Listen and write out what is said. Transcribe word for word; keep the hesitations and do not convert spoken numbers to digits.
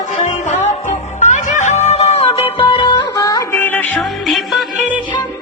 আজ হাওয়া বেপরোয়া দিল সন্ধে পাখির ঝাঁক।